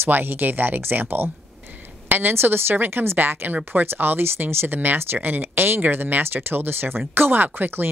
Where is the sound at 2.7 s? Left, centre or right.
Right.